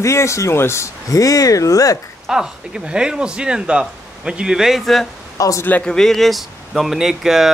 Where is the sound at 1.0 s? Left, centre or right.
Left.